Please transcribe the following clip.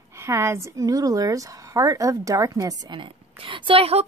Has Noodler's Heart of Darkness in it. So I hope